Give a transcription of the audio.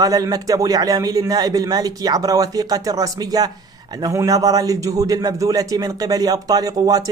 قال المكتب الإعلامي للنائب المالكي عبر وثيقة رسمية أنه نظرا للجهود المبذولة من قبل أبطال قوات.